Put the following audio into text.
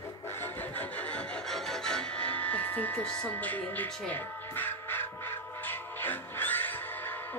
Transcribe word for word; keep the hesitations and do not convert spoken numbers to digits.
I think there's somebody in the chair.